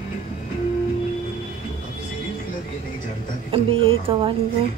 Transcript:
अभी यही कवाली में।